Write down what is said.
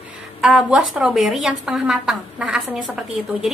Buah stroberi yang setengah matang. Nah, asamnya seperti itu. Jadi